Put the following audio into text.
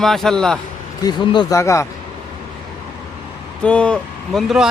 মাশাআল্লাহ, কি সুন্দর জায়গা। তো বন্ধুরা,